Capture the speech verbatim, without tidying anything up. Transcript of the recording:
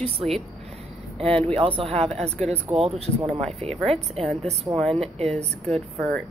You sleep. And we also have As Good as Gold, which is one of my favorites. And this one is good for